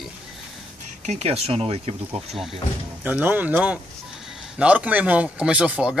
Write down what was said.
Quem que acionou a equipe do Corpo de Bombeiros? Eu não. Na hora que meu irmão começou a afogar,